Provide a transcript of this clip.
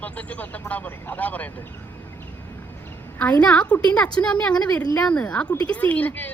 ബന്ധപ്പെടാൻ പറയും, അതാ പറയണ്ടത്. അതിന് ആ കുട്ടീന്റെ അച്ഛനും അമ്മയും അങ്ങനെ വരില്ലാന്ന്. ആ കുട്ടിക്ക് സീൻ.